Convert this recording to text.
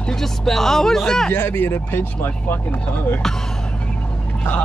He just spat on Oh, what is that? Yabby and it pinched my fucking toe.